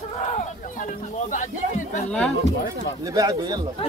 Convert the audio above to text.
يلا اللي بعده يلا.